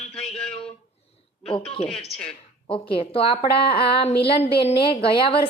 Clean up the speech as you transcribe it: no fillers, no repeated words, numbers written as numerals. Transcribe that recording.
થઈ ગયો, બધો ફેર છે. ઓકે, તો આપણા આ મિલનબેનને ગયા વર્ષે.